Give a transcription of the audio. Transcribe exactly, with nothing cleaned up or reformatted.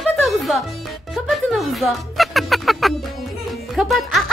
Kapat havuzu. Kapatın havuzu. Kapat. Aa.